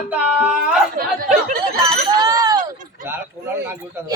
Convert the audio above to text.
யாரை சொன்னாலும் நான் சொல்லிட்டு.